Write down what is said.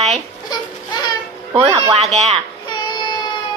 Phối hộp quà kìa.